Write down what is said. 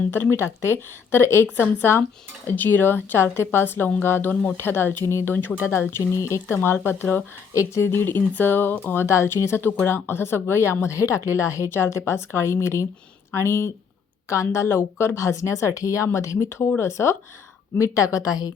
नंतर मी टाकते. तर 1 चमचा जिरं, 4 ते 5 लवंगा, 2 मोठ्या दालचिनी, 2 छोट्या दालचिनी, 1 तमालपत्र, 1 ते 1.5 इंच दालचिनीचा तुकडा असं सगळं यामध्ये टाकलेलं आहे. 4 ते 5 काळी मिरी आणि कांदा लवकर भाजण्यासाठी यामध्ये मी थोडंसं मीठ टाकत आहे.